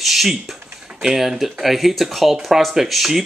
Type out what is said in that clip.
sheep. And I hate to call prospects sheep.